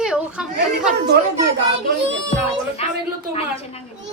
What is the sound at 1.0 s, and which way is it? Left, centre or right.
Speech, right.